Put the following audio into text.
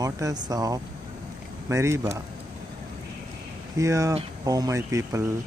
Waters of Meribah. Hear, O my people,